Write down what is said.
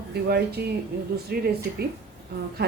दिवाळीची दुसरी रेसिपी.